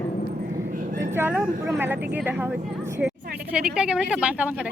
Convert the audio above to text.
তো চলো পুরো মেলাতে গিয়ে দেখা হচ্ছে। সেদিকটা কেমন একটা বাঁকা বাঁকা।